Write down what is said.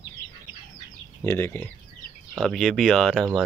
ये देखें, अब ये भी आ रहा है हमारे।